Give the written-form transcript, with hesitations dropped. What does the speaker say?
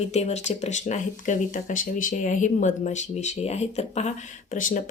कवितेवरचे प्रश्न आहेत. कविता कशाविषयी आहे? मधमाशीविषयी आहे. तर पहा, प्रश्न.